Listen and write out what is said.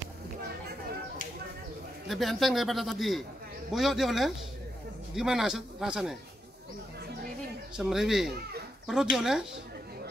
Lebih enteng daripada tadi. Boyok dioles, gimana rasanya? Semriwing. Semriwing. Perut dioles?